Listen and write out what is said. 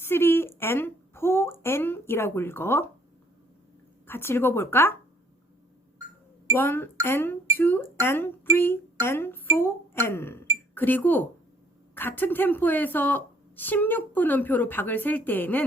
3 and 4 and 이라고 읽어. 같이 읽어볼까? 1 and 2 and 3 and 4 and. 그리고 같은 템포에서 16분음표로 박을 셀 때에는